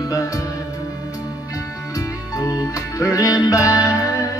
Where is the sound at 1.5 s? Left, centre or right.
Left.